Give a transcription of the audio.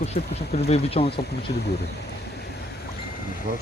Szybko, szybko, żeby je wyciągnąć całkowicie do góry.